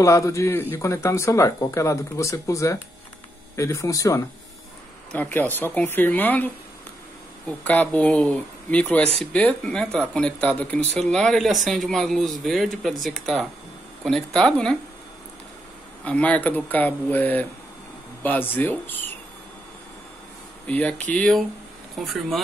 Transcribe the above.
Lado de conectar no celular. Qualquer lado que você puser, ele funciona. Então aqui, ó, só confirmando, o cabo micro USB, né, tá conectado aqui no celular, ele acende uma luz verde para dizer que tá conectado, né? A marca do cabo é Baseus. E aqui eu confirmando.